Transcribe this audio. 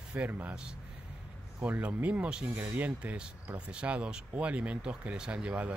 Enfermas con los mismos ingredientes procesados o alimentos que les han llevado a